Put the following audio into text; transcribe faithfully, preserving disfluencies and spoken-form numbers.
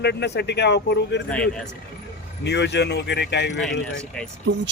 लढण्यासाठी काय ऑफर वगैरे दिली होती? नाही नाही, असं काही नियोजन वगैरे काय वेगळं काय? नाही नाही, असं काहीच नाही. तुमची.